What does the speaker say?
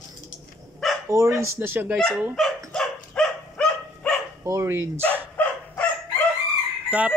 Orange na siya guys, oh. Orange.